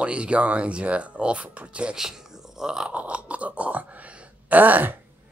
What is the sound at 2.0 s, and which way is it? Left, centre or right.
Speech, centre.